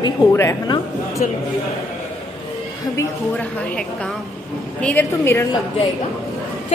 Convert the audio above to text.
अभी हो रहा है ना, चलो अभी हो रहा है काम। नहीं इधर तो मिरर लग जाएगा।